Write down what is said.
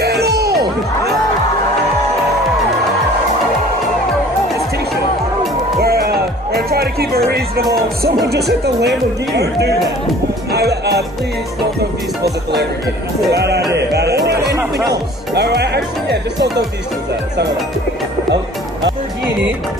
This t-shirt. We're trying to keep it reasonable. Someone just hit the Lamborghini. Don't do that. Please don't throw Feastables at the Lamborghini. Bad idea, bad idea. Or anything else. All right, actually, yeah, just don't throw Feastables at it. Someone else. Lamborghini.